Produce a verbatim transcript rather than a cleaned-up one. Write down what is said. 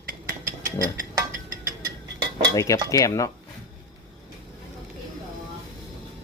เนี่ย ไปแก็บแก้มเนาะ